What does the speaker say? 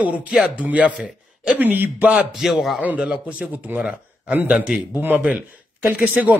Rokiya Dunbiya fɛ, e bɛ n'i ba biɲɛ waga anw da la ko Seku Tunkara ani Dante Bumabel quelques secondes.